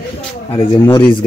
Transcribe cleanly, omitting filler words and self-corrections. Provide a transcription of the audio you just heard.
আর এই যে মরিচ।